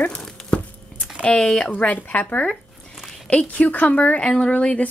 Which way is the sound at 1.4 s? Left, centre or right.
Centre.